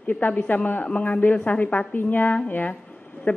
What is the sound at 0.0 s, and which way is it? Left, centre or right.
A woman's voice, left.